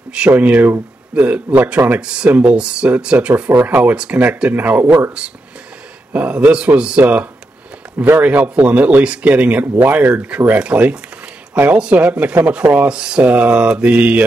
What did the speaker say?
showing you the electronic symbols, etc., for how it's connected and how it works. This was very helpful in at least getting it wired correctly. I also happened to come across the